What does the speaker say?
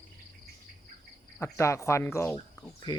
อัตราควันก็โอเค